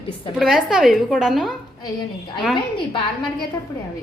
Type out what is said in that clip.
ఇప్పుడు వేస్తావా ఇవి కూడాను? అయ్యాను, ఇంకా అయిపోయింది. పాలు మరిగేటప్పుడే అవి.